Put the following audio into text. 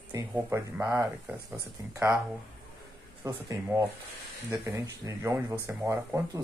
Tem roupa de marca, se você tem carro, se você tem moto, independente de onde você mora, quantos